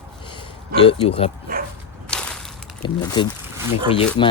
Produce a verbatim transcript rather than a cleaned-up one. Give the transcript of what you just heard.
เยอะอยู่ครับ แต่เหมือนจะไม่ค่อยเยอะมาก